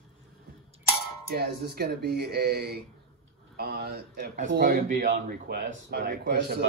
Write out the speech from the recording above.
Yeah, is this going to be a That's probably gonna be on request. like On request, push a so